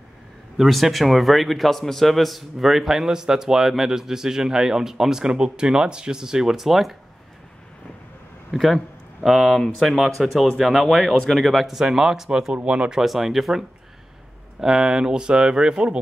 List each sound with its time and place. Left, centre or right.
0.6 s a man's voice: centre
8.5 s a man's voice: centre
12.6 s speech: right
13.0 s a man's voice: centre